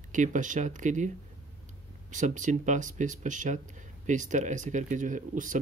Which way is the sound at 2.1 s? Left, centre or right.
Right.